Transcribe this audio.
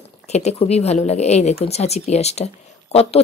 খেতে খুবই ভালো লাগে। এই দেখুন ছাঁচি পেঁয়াজটা কত।